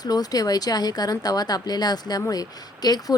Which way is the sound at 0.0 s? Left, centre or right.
Left.